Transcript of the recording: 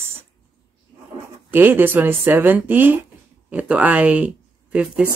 Okay, this one is 70. Ito ay 56.